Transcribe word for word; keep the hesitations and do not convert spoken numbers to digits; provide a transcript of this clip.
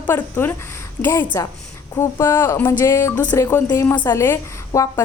परतून घ्यायचा. खूप म्हणजे दुसरे कोणतेही मसाले वापर.